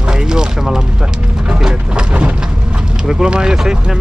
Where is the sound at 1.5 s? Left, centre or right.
Centre.